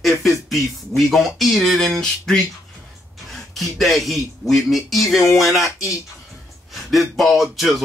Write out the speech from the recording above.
If it's beef, we gon' eat it in the street. Keep that heat with me even when I eat. This ball jizzle.